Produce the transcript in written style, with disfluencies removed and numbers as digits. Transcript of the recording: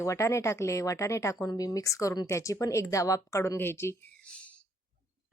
वाटाणे टाकले. वाटाणे टाकून मी मिक्स करून त्याची पण एकदा वाफ काढून घ्यायची.